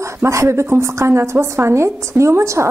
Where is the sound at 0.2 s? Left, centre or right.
Right.